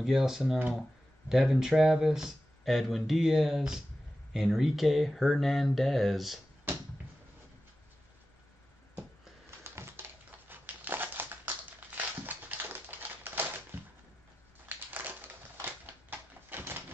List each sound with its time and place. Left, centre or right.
0.0 s speech: centre
9.6 s typing: right
10.5 s crushing: right
14.9 s crushing: right
15.6 s typewriter: right